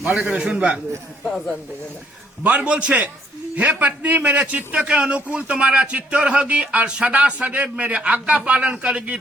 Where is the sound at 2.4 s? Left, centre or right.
Right.